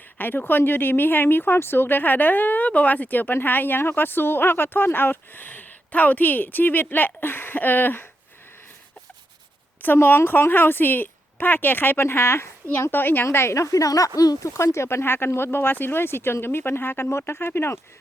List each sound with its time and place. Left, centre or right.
0.2 s speech: left
9.8 s speech: left
13.2 s a woman's voice: left
14.4 s speech: left